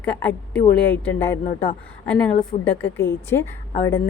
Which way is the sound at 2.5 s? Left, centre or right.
Left.